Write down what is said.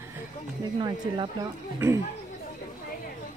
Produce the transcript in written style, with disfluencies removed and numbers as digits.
เด็กน้อยสิหลับแล้ว